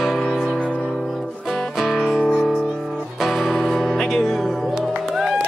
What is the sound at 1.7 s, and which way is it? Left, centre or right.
Music, centre.